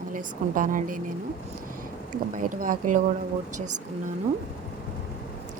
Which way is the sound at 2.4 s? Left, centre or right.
Right.